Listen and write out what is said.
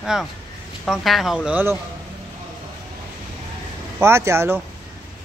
Thấy không? Con tha hồ lựa luôn. Quá trời luôn.